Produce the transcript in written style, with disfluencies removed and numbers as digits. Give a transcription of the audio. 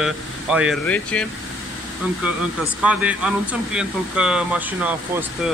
Aer rece, încă scade. Anunțăm clientul că mașina a fost